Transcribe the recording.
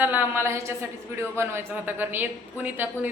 चला, मला ह्याच्यासाठीच व्हिडिओ बनवायचा होता, कारण एक कुणी त्या कुणी.